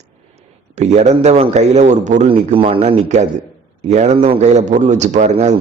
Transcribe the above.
இப்போ இறந்தவன் கையில் ஒரு பொருள் நிற்குமான்னா நிற்காது. இறந்தவன் கையில் பொருள் வச்சு பாருங்க, அது.